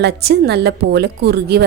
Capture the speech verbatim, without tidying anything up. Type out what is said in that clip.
തിളച്ച് നല്ല പോലെ കുറുകി.